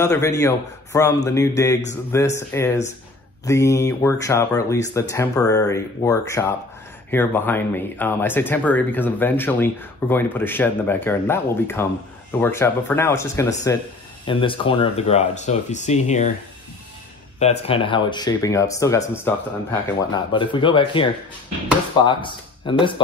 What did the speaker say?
Another video from the new digs. This is the workshop, or at least the temporary workshop here behind me. I say temporary because eventually we're going to put a shed in the backyard and that will become the workshop. But for now, it's just gonna sit in this corner of the garage. So if you see here, that's kind of how it's shaping up. Still got some stuff to unpack and whatnot. But if we go back here, this box and this box.